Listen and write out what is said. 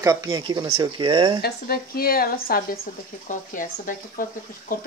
Capinha aqui que eu não sei o que é. Essa daqui, ela sabe essa daqui qual que é. Essa daqui foi que eu comprei.